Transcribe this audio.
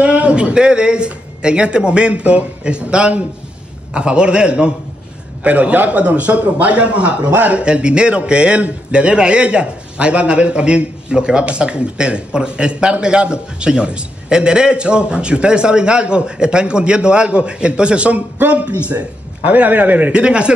Ustedes en este momento están a favor de él, ¿no? Pero ya cuando nosotros vayamos a probar el dinero que él le debe a ella, ahí van a ver también lo que va a pasar con ustedes, por estar negando, señores. En derecho, si ustedes saben algo, están escondiendo algo, entonces son cómplices. A ver, a ver, a ver. Vienen a hacer